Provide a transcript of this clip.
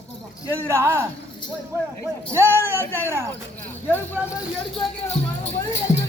எதுக்குடா? ஏன் கேக்குறா? எடுத்து வைக்கிறேன்.